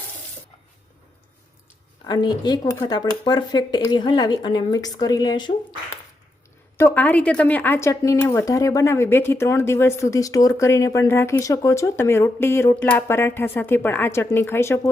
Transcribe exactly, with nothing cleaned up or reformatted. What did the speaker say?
અને એક વખત આપણે પરફેક્ટ એવી હલાવી અને મિક્સ કરી લેશું. તો આ રીતે તમે આ ચટણીને વધારે બનાવી બેથી ત્રણ દિવસ સુધી સ્ટોર કરીને પણ રાખી શકો છો. તમે રોટલી, રોટલા, પરાઠા સાથે પણ આ ચટણી ખાઈ શકો.